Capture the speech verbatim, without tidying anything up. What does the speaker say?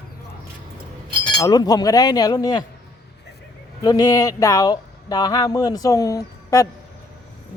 เอารุ่นผมก็ได้เนี่ยรุ่นนี้ รุ่นนี้ดาวดาวห้าหมื่นส่งแปด